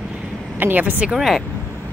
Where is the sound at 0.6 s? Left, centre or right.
Right.